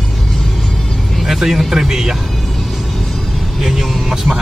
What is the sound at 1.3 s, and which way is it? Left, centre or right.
Speech, centre.